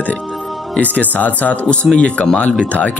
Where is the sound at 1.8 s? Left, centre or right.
Centre.